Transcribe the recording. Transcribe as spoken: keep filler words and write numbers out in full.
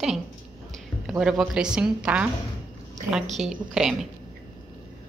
Tem. Agora eu vou acrescentar aqui o creme.